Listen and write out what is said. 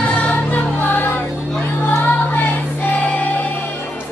The one you always say.